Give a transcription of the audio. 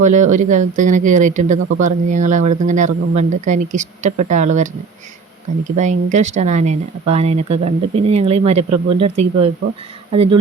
പോലെ ഒരു കാലത്ത് ഇങ്ങനെ കയറിയിട്ടുണ്ടെന്നൊക്കെ പറഞ്ഞ് ഞങ്ങൾ അവിടെ നിന്ന് ഇങ്ങനെ ഇറങ്ങുമ്പോണ്ട് കനിക്ക് ഇഷ്ടപ്പെട്ട ആൾ വരുന്നത്. കനിക്ക് ഭയങ്കര ഇഷ്ടമാണ് ആനേനെ. അപ്പോൾ ആനേനൊക്കെ കണ്ട് പിന്നെ ഞങ്ങൾ ഈ മരപ്രഭുവിന്റെ അടുത്തേക്ക് പോയപ്പോൾ അതിന്റെ.